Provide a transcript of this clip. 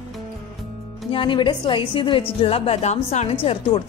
ഞാനിവിടെ സ്ലൈസ് ചെയ്ത് വെച്ചിട്ടുള്ള ബദാംസ് ആണ് ചേർത്ത് കൊടുത്തത്.